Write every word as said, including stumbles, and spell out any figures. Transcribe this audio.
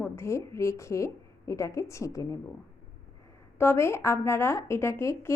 মধ্যে রেখে এটাকে ছেঁকে নেব। তবে আপনারা এটাকে।